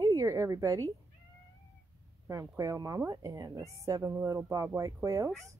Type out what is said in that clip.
New Year, everybody, from Quail Mama and the 7 little bobwhite quails.